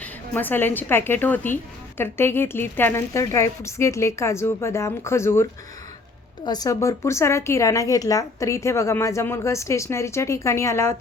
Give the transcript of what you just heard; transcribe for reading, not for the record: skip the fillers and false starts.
मसाल्यांची packet होती तर ते घेतली. त्यानंतर ड्रायफ्रूट्स घेतले, काजू, बदाम, खजूर, असं भरपूर सारा किराणा घेतला. तर इथे बघा, माझा मुलगा स्टेशनरीच्या ठिकाणी आला होता.